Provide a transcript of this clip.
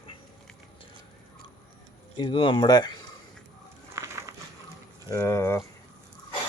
ഇത് നമ്മുടെ.